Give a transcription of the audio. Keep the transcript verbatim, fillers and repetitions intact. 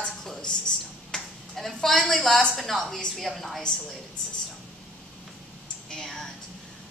A closed system. And then finally, last but not least, we have an isolated system. And